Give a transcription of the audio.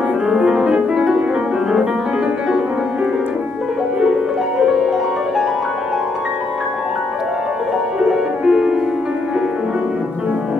(no speech)